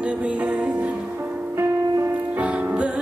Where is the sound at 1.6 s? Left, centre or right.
Right.